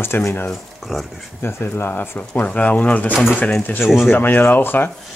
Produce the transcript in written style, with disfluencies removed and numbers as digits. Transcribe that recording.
Hemos terminado Claro que sí. de hacer la flor. Bueno, cada uno son diferentes según el tamaño de la hoja.